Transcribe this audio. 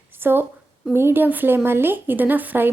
So medium ಫ್ಲೇಮಲ್ಲಿ ಇದನ್ನು fry.